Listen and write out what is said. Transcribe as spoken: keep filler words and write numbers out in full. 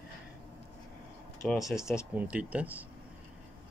Todas estas puntitas.